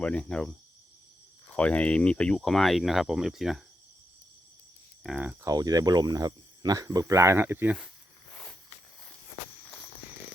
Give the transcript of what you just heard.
วันนี้นะครับ ขอให้มีพายุเข้ามาอีกนะครับผม FC นะ เขาจะได้บลมนะครับนะเบิกปลานะครับ FC นะ